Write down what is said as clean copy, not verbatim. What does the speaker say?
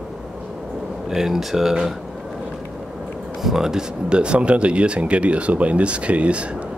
And sometimes the ears can get it also, but in this case,